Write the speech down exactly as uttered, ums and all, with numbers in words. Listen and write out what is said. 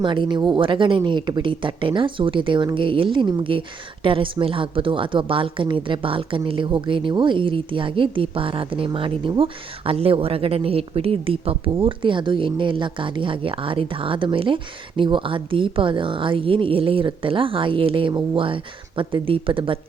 ಮಾಡಿ ನೀವು ಹೊರಗಡೆನೇ ಇಟ್ಬಿಡಿ ತಟ್ಟೆನ. ಸೂರ್ಯದೇವನಿಗೆ ಎಲ್ಲಿ ನಿಮಗೆ ಟೆರೆಸ್ ಮೇಲೆ ಹಾಕ್ಬೋದು ಅಥವಾ ಬಾಲ್ಕನಿ ಇದ್ದರೆ ಬಾಲ್ಕನಿಲಿ ಹೋಗಿ ನೀವು ಈ ರೀತಿಯಾಗಿ ದೀಪ ಆರಾಧನೆ ಮಾಡಿ ನೀವು ಅಲ್ಲೇ ಹೊರಗಡೆನೇ ಇಟ್ಬಿಡಿ. ದೀಪ ಪೂರ್ತಿ ಅದು ಎಣ್ಣೆ ಎಲ್ಲ ಖಾಲಿ ಹಾಗೆ ಆರಿದಾದ ಮೇಲೆ ನೀವು ಆ ದೀಪ ಆ ಏನು ಎಲೆ ಇರುತ್ತಲ್ಲ, ಆ ಎಲೆ, ಹೂವು ಮತ್ತು ದೀಪದ ಬತ್ತಿ.